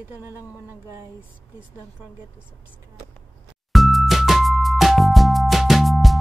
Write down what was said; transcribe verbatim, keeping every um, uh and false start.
Ito na lang muna guys. Please don't forget to subscribe.